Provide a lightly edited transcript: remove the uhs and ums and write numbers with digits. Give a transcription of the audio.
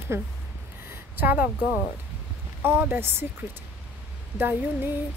Child of God, all the secret that you need.